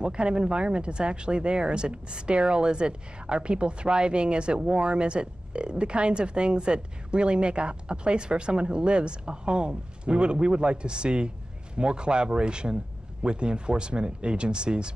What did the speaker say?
What kind of environment is actually there? Is it sterile? Are people thriving? Is it warm? Is it the kinds of things that really make a place for someone who lives a home? We would like to see more collaboration with the enforcement agencies.